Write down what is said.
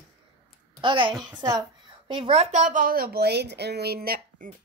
Okay, so we've wrapped up all the blades, and we